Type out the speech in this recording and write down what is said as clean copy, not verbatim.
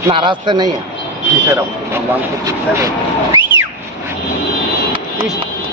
नाराज तो नहीं है, जीते रहो, भगवान को जीते रहो।